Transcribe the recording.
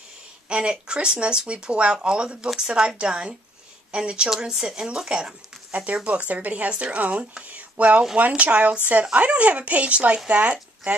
And at Christmas, we pull out all of the books that I've done, and the children sit and look at them, at their books. Everybody has their own. Well, one child said, I don't have a page like that.